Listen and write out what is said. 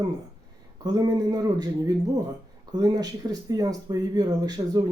Коли ми не народжені від Бога, коли наше християнство і віра лише зовні.